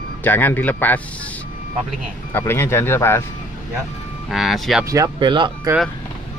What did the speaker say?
Jangan dilepas. Koplingnya. Koplingnya jangan dilepas. Ya. Nah, siap-siap belok ke.